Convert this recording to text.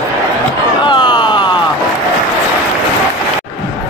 Ah!